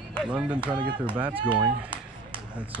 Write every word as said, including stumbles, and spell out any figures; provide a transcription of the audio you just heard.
London trying to get their bats going. Had some